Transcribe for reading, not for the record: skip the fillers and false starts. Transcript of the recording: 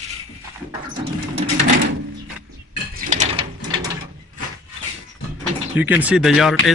You can see the yard